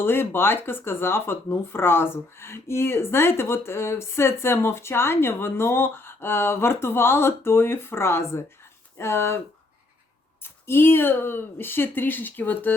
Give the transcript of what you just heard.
Коли батько сказав одну фразу. І знаєте, от все це мовчання, воно вартувало тої фрази. І ще трішечки от.